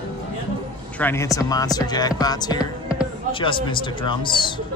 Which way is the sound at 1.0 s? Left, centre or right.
Centre.